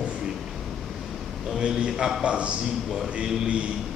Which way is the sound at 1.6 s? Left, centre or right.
Centre.